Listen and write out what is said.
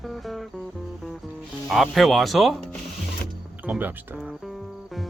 앞에 와서 건배합시다.